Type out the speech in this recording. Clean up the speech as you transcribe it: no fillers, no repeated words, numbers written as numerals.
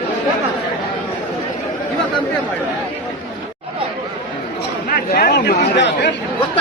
ಇವಾಗ ಕಂಪೇರ್ ಮಾಡಿ.